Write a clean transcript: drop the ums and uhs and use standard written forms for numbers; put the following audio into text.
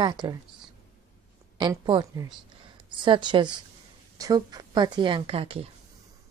Patterns and partners, such as taupe, putty and khaki.